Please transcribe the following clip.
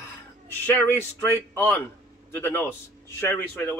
Sherry straight on to the nose. Sherry straight away.